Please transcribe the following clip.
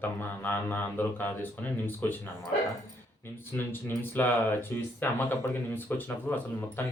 అత్తమ్మ, నాన్న అందరూ కార్ తీసుకొని నిమ్స్కి వచ్చిన అనమాట. నిమ్స్ నుంచి నిమ్స్లో చూపిస్తే అమ్మకి అప్పటికి నిమ్స్కి వచ్చినప్పుడు అసలు మొత్తానికి.